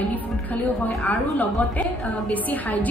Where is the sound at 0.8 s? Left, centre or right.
Left.